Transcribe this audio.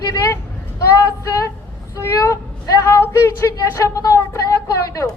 Gibi doğası, suyu ve halkı için yaşamını ortaya koydu.